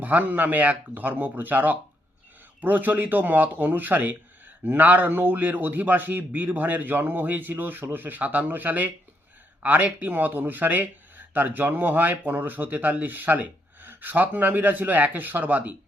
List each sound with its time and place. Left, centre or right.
0.0 s speech: right